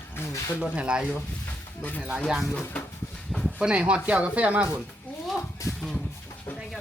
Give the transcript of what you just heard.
เพิ่นลดให้หลายอยู่ ลดให้หลายอย่างอยู่ เพิ่นให้ฮอดแก้วกาแฟมาพุ่น โอ้ อืม ใส่แก้ว